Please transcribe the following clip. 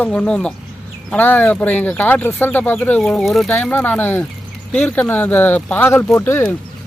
கொண்டு வந்தோம். ஆனால் அப்புறம் எங்கள் காட்டு ரிசல்ட்டை பார்த்துட்டு ஒரு டைம்லாம் நான் பீர்க்கண்ணை அந்த பாகல் போட்டு.